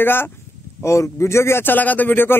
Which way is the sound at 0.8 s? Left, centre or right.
Left.